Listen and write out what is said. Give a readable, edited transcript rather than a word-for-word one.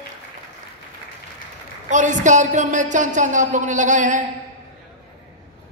और इस कार्यक्रम में चंद चंद आप लोगों ने लगाए हैं।